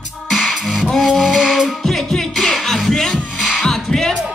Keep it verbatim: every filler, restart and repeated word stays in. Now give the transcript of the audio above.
Окей, окей, окей. Ответ, ответ.